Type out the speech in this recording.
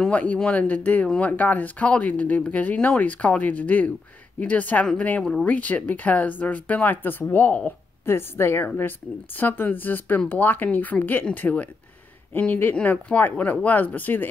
And what you wanted to do and what God has called you to do, because you know what He's called you to do. You just haven't been able to reach it because there's been like this wall that's there. There's something that's just been blocking you from getting to it. And you didn't know quite what it was. But see, the